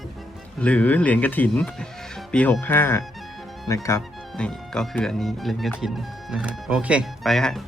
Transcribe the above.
หรือเหรียญกฐิน ปี 65 นะครับนี่ก็คืออันนี้เหรียญกฐินนะฮะโอเคไปฮะ